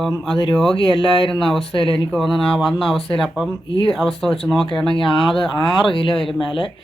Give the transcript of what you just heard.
അത് രോഗിയല്ലായിരുന്ന അവസ്ഥയിൽ എനിക്ക് തോന്നണം ആ വന്ന അവസ്ഥയിൽ, അപ്പം ഈ അവസ്ഥ വെച്ച് നോക്കുകയാണെങ്കിൽ അത് 6 കിലോയിൽ മേലെ.